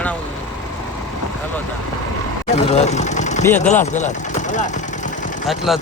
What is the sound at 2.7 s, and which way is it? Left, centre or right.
Speech, centre.